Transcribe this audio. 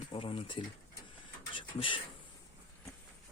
Oranın teli çıkmış.